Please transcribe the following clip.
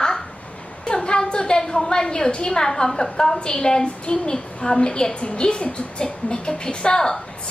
สำคัญจุดเด่นของมันอยู่ที่มาพร้อมกับกล้อง G Lens ที่มีความละเอียดถึง 20.7 เมกะพิกเซล